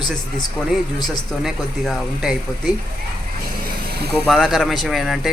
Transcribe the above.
Juices తీసుకొని జ్యూసెస్తోనే కొద్దిగా ఉంటే అయిపోద్ది. ఇంకో బాధాకరమైన విషయం ఏంటంటే